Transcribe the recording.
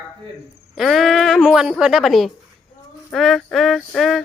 ม่วนเพิ่นได้อบัดนี้